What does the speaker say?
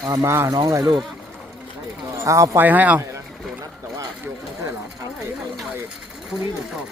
มาน้องถ่ายรูป เอาไฟให้เอา แต่ว่าโยก พรุ่งนี้หนูสอบ